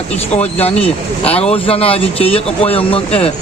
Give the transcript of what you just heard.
పట్టించుకోవచ్చు. కానీ ఆ రోజున అది చేయకపోయి ఉంటే.